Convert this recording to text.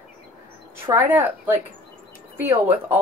Try to like feel with all